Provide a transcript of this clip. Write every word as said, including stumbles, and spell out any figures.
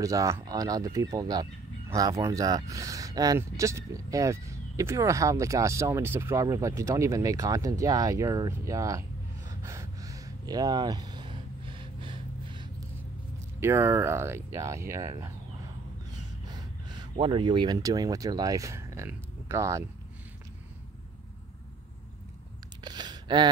Uh, on other people's uh, platforms, uh, and just if if you have like uh, so many subscribers but you don't even make content, yeah, you're yeah yeah you're uh, like, yeah, you're, what are you even doing with your life? And God. And